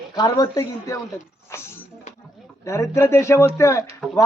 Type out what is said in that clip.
కరువు వస్తే ఇంతే ఉంటుంది. దరిద్ర దేశం వస్తే.